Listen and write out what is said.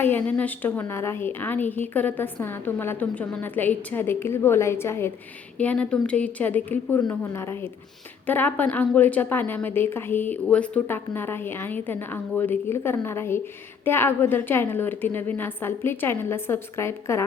याने नष्ट होणार आहे. आणि ही करत असताना तुम्हाला तुमच्या मनातल्या इच्छा देखील बोलायच्या आहेत, यानं तुमच्या इच्छा देखील पूर्ण होणार आहेत. तर आपण आंघोळीच्या पाण्यामध्ये काही वस्तू टाकणार आहे आणि त्यांना आंघोळ देखील करणार आहे. त्या अगोदर चॅनलवरती नवीन असाल प्लीज चॅनलला सबस्क्राईब करा.